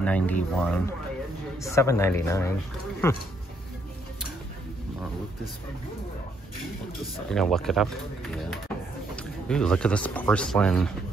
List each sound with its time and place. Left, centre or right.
0.0 s speech: centre
7.2 s speech: centre
9.1 s speech: centre